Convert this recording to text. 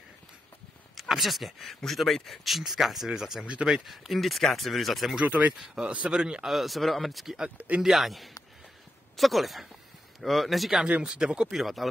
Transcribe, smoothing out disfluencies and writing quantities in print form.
A přesně, může to být čínská civilizace, může to být indická civilizace, můžou to být severoamerický indiáni. Cokoliv. Neříkám, že je musíte okopírovat, ale